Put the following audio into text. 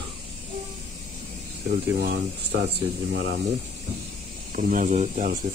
Este ultima stație din Maramu. Urmează dealul spre.